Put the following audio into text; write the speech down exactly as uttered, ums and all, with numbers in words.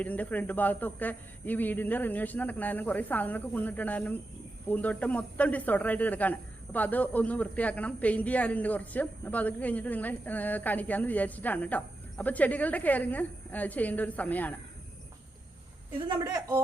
വീടിന്റെ ഫ്രണ്ട് ഭാഗത്തൊക്കെ ഈ വീടിന്റെ റിനോവേഷൻ നടക്കണ കാരണം കുറേ സാധനങ്ങളൊക്കെ കൊണ്ടിട്ടണ കാരണം പൂന്തോട്ടം മൊത്തം ഡിസോർഡർ ആയിട്ട് കിടക്കാണ്. അപ്പോൾ അത് ഒന്ന് വൃത്തിയാക്കണം, പെയിന്റ് ചെയ്യാനുണ്ട് കുറച്ച്. അപ്പോൾ അതൊക്കെ കഴിഞ്ഞിട്ട് നിങ്ങളെ കാണിക്കാമെന്ന് വിചാരിച്ചിട്ടാണ് കേട്ടോ. അപ്പോൾ ചെടികളുടെ കെയറിങ് ചെയ്യേണ്ട ഒരു സമയമാണ് ഇത്. നമ്മുടെ.